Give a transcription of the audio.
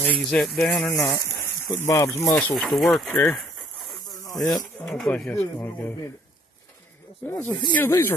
Ease that down or not. Put Bob's muscles to work there. Yep, I don't think that's going to go. You know, these are